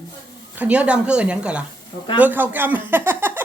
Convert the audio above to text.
ข้าวเหนียวดำคือเอิ้นหยังก่อนล่ะ ข้าวก่ำ เออ ข้าวก่ำ